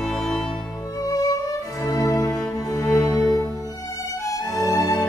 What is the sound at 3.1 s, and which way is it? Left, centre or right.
Music, left.